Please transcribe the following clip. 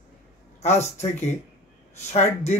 আজ থেকে 60 দিন।